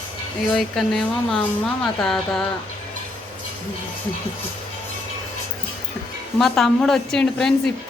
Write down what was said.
ఇగో ఇక్కడనేమో మా అమ్మ, మా తాత, మా తమ్ముడు వచ్చిండు ఫ్రెండ్స్.